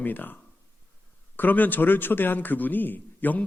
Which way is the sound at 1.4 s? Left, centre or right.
Left.